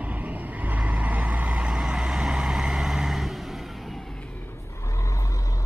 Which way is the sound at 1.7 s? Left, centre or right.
Centre.